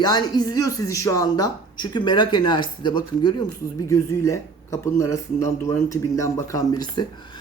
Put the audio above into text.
Yani izliyor sizi şu anda. Çünkü merak enerjisi de bakın görüyor musunuz? Bir gözüyle kapının arasından, duvarın dibinden bakan birisi.